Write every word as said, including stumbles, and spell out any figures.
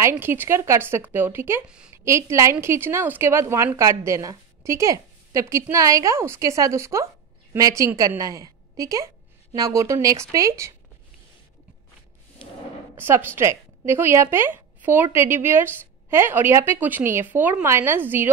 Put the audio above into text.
Line खींचकर कर सकते हो, ठीक है। एट लाइन खींचना, उसके बाद वन काट देना, ठीक है। तब कितना आएगा उसके साथ उसको मैचिंग करना है, ठीक है। Now go to next page, subtract. देखो यहाँ पे four teddy bears है और यहाँ पे कुछ नहीं है। Four minus zero.